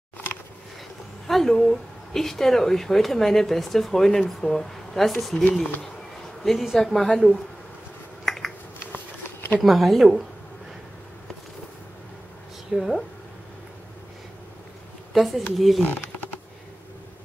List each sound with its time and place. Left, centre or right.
1.2 s speech: centre
6.4 s speech: centre
8.3 s finger snapping: centre
8.7 s a sound: left
9.6 s speech: centre
12.7 s speech: centre
15.1 s speech: centre
15.8 s typing: left